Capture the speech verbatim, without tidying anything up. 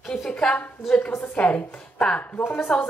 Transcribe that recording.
Que fica do jeito que vocês querem. Tá, vou começar usando.